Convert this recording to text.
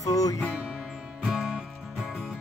For you.